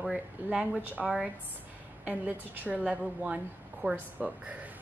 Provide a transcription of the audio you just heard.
Language Arts and Literature Level 1 course book.